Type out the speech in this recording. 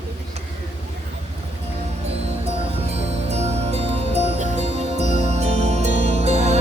(no speech)